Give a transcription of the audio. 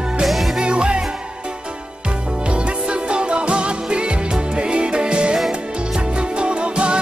Baby, wait. Listen for the heartbeat, baby. Checking for the